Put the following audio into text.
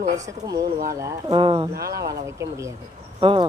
வருஷத்துக்கு 3 வாழை, 4ஆம் வாழை வைக்க முடியாது.